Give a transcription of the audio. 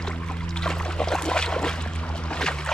(no speech)